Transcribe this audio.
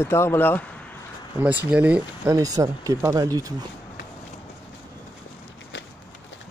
Cet arbre-là, on m'a signalé un essaim qui est pas mal du tout.